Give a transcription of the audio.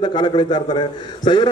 ಕಾಲ ಕಳೀತಾ ಇರ್ತಾರೆ. ಸೈರ.